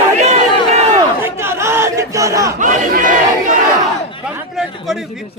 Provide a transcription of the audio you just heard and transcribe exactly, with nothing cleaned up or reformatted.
Complaint ಕೊಡಿ.